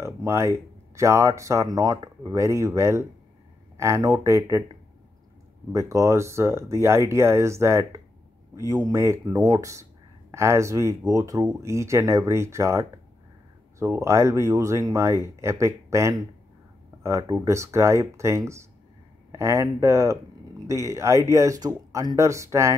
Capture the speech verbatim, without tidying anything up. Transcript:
My charts are not very well annotated because uh, the idea is that you make notes as we go through each and every chart. So I'll be using my Epic pen uh, to describe things, and uh, the idea is to understand.